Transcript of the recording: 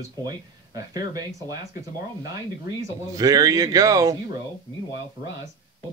Point. Fairbanks, Alaska tomorrow, 9 degrees, a low. There you go. 0. Meanwhile, for us,